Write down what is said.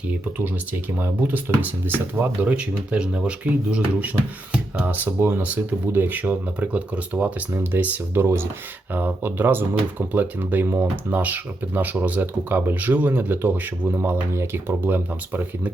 Потужності, який має бути 180 Вт. До речі, він теж не важкий, дуже зручно з собою носити буде, якщо, наприклад, користуватись ним десь в дорозі. Одразу ми в комплекті надаємо під нашу розетку кабель живлення для того, щоб ви не мали ніяких проблем там з перехідниками.